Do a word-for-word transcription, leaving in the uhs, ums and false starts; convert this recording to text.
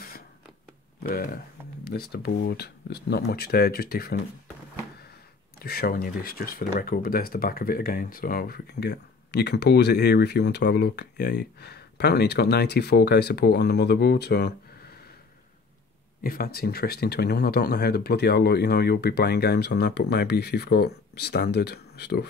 There, there's the board. There's not much there, just different. Just showing you this just for the record, but there's the back of it again. So if we can get, you can pause it here if you want to have a look. Yeah, you, apparently it's got native four K support on the motherboard, so if that's interesting to anyone, I don't know how the bloody hell, like, you know, you'll be playing games on that, but maybe if you've got standard stuff.